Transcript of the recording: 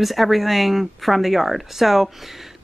Everything from the yard. So